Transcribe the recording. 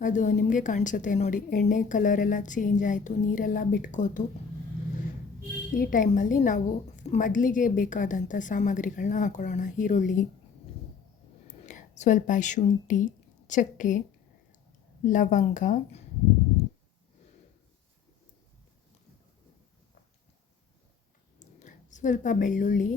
ಅದು ನಿಮಗೆ ಕಾಣಿಸುತ್ತೆ ನೋಡಿ, ಎಣ್ಣೆ ಕಲರೆಲ್ಲ ಚೇಂಜ್ ಆಯಿತು, ನೀರೆಲ್ಲ ಬಿಟ್ಕೋತು. ಈ ಟೈಮಲ್ಲಿ ನಾವು ಮೊದಲಿಗೆ ಬೇಕಾದಂಥ ಸಾಮಗ್ರಿಗಳನ್ನ ಹಾಕೊಳ್ಳೋಣ. ಈರುಳ್ಳಿ, ಸ್ವಲ್ಪ ಶುಂಠಿ, ಚಕ್ಕೆ, ಲವಂಗ, ಸ್ವಲ್ಪ ಬೆಳ್ಳುಳ್ಳಿ.